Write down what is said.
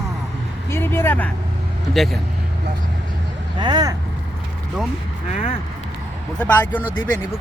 Berib beraman. দেখেন। হ্যাঁ। দম। হ্যাঁ। বলছে ভাইয়ের জন্য দিবেন।